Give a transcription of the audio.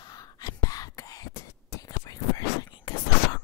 I'm back. I had to take a break for a second because the phone.